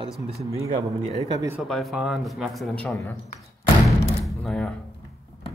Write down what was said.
Alles ein bisschen weniger, aber wenn die LKWs vorbeifahren, das merkst du dann schon, ne? Naja.